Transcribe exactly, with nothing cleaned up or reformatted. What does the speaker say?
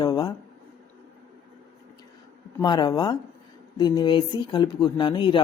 రవ్వ, ఉప్మా రవ్వ దీన్ని వేసి కలుపుకుంటున్నాను. ఈ.